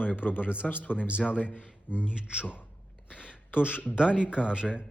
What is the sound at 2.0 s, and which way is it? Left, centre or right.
Speech, right.